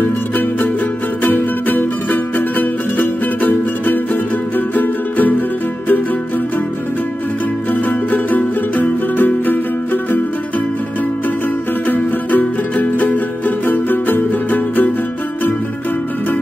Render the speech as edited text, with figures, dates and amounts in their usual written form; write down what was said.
(no speech)